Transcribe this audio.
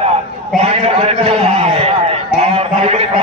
Final चल रहा है और।